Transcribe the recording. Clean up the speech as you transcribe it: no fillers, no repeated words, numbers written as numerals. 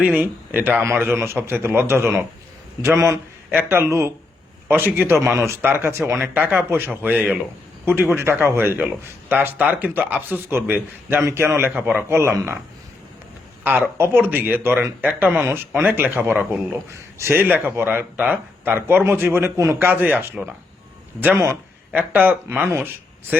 করিনি, এটা আমার জন্য সবচাইতে লজ্জাজনক। যেমন একটা লোক, অশিক্ষিত মানুষ, তার কাছে অনেক টাকা পয়সা হয়ে গেল, কোটি কোটি টাকা হয়ে গেল, তার কিন্তু আফসোস করবে যে আমি কেন লেখাপড়া করলাম না। আর অপরদিকে ধরেন একটা মানুষ অনেক লেখাপড়া করলো, সেই লেখাপড়াটা তার কর্মজীবনে কোনো কাজেই আসলো না। যেমন একটা মানুষ সে